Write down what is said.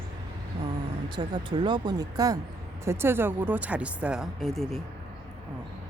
제가 둘러보니까 대체적으로 잘 있어요, 애들이.